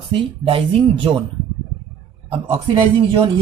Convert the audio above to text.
Oxidising zone. अब oxidising zone.